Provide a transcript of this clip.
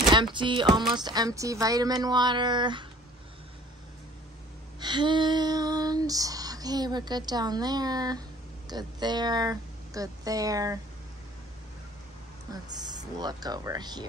Empty, almost empty vitamin water. And okay, we're good down there. Good there, good there. Let's look over here.